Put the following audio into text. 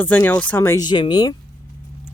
Sadzenia u samej ziemi.